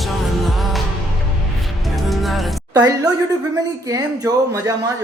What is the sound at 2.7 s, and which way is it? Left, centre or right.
Speech, centre.